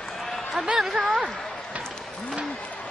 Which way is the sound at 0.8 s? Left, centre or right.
Centre.